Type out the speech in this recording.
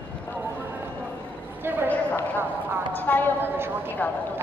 这会是早上啊，7、8月份的时候，地表温度。